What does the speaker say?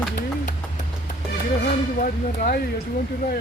విగ్రహానికి వాడిన రాయి ఎటువంటి రాయి?